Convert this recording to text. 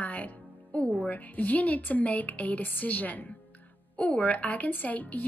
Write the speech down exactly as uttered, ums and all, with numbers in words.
Or you need to make a decision. Or I can say.